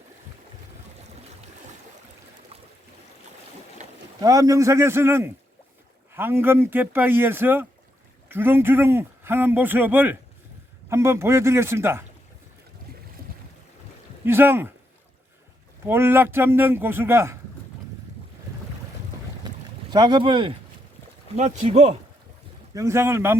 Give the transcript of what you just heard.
다음 영상에서는 황금 갯바위에서 주렁주렁 하는 모습을 한번 보여드리겠습니다. 이상 볼락 잡는 고수가 작업을 마치고 영상을 마무리.